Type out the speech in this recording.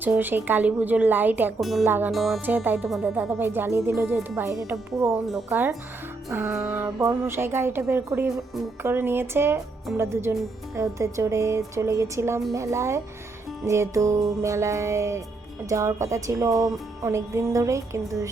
সেই কালী পুজোর লাইট এখনও লাগানো আছে, তাই তোমাদের দাদাভাই জ্বালিয়ে দিল, যেহেতু বাইরেটা পুরো অন্ধকার। বরমশাই গাড়িটা বের করে করে নিয়েছে। আমরা দুজন ওতে চড়ে চলে গেছিলাম মেলায়, যেহেতু মেলায় যাওয়ার কথা ছিল অনেক দিন ধরেই, কিন্তু।